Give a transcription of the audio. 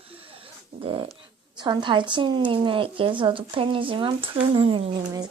네, 전 달치님에게서도 팬이지만 푸른하늘님의.